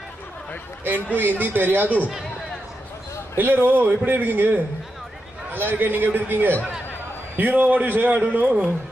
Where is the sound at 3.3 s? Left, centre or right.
Right.